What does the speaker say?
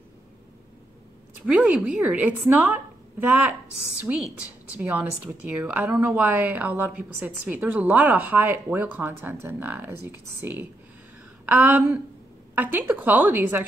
It's really weird. It's not that sweet, to be honest with you. I don't know why a lot of people say it's sweet. There's a lot of high oil content in that, as you can see. I think the quality is actually